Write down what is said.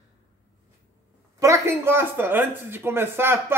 Pra quem gosta, antes de começar,